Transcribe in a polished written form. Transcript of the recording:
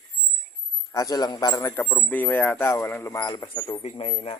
Kaso lang parang nagka-problema yata, walang lumalabas na tubig, mahina.